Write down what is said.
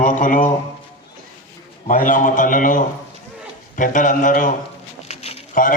యువకులు, మహిళా తల్లులు, పెద్దలందరూ.